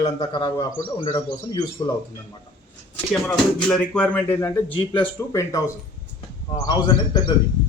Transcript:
అంతా ఖరాబ్ కాకుండా ఉండడం కోసం యూస్ఫుల్ అవుతుంది అనమాట. కెమెరాస్ వీళ్ళ రిక్వైర్మెంట్ ఏంటంటే G+2 pent house, house అనేది పెద్దది.